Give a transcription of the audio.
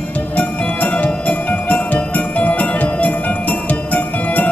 (no speech)